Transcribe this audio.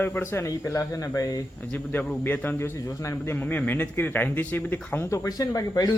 પડશે ને એ પેલા છે ને ભાઈ, હજી બધી આપણું 2-3 દિવસથી જોશના બધી મમ્મીએ મહેનત કરી રાંધી છે, એ બધી ખાવું તો પડશે ને, બાકી પડ્યું.